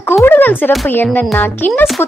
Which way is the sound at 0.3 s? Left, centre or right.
Left.